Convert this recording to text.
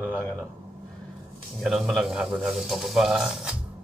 Lang, ano. Ganon mo lang, hagod-hagod pababa.